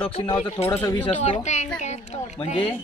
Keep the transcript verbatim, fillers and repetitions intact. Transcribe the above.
Toxin नावाचं थोडंसं विष असतो, म्हणजे.